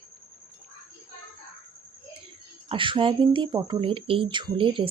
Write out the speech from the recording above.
আর soybean দিয়ে পটলের এই ঝোলের।